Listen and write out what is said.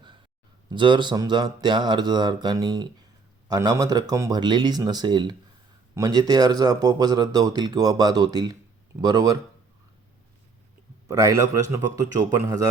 जर समजा त्या अर्जधारकांनी अनामत रक्कम भरलेलीच नसेल, म्हणजे ते अर्ज आपोआपच रद्द होतील किंवा बाद होतील, बरोबर? राहिला प्रश्न फक्त 54,000.